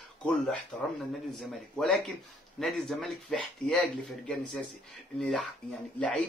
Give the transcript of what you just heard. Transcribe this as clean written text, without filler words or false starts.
كل احترامنا لنادي الزمالك، ولكن نادي الزمالك في احتياج لفرجاني ساسي، ان يعني لعيب.